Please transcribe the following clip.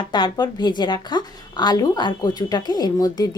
তারপর ভেজে রাখা আলু আর কচুটাকে এর মধ্যে।